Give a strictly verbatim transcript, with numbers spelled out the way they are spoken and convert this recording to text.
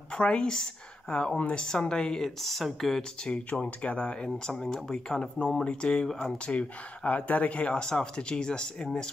Praise uh, on this Sunday. It's so good to join together in something that we kind of normally do and to uh, dedicate ourselves to Jesus in this.